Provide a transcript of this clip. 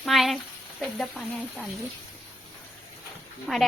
మా ఆయన పెద్ద పని అవుతుంది. మా.